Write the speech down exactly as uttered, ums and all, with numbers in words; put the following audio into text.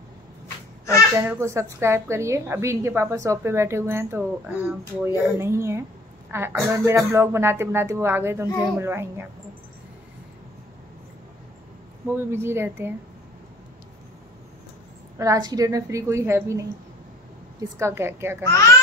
और चैनल को सब्सक्राइब करिए। अभी इनके पापा शॉप पे बैठे हुए हैं तो वो यहाँ नहीं है। अगर मेरा ब्लॉग बनाते बनाते वो आ गए तो उनसे मिलवाएंगे आपको। वो भी बिजी रहते हैं और आज की डेट में फ्री कोई है भी नहीं, किसका क्या क्या कहा जाए।